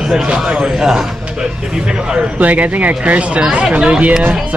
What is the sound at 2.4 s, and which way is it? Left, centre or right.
Speech, right.